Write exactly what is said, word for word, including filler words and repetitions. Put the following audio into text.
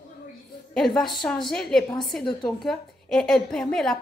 Elle va changer les pensées de ton cœur et elle permet la